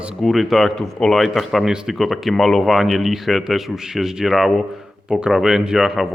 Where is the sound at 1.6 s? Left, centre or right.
Centre.